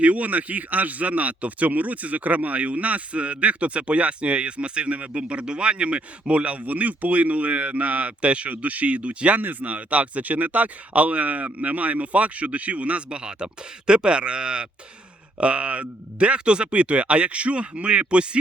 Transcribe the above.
Регіонах їх аж занадто в цьому році, зокрема і у нас. Дехто це пояснює із масивними бомбардуваннями, мовляв, вони вплинули на те, що дощі йдуть. Я не знаю, так це чи не так, але маємо факт, що дощів у нас багато. Тепер дехто запитує, а якщо ми посіємо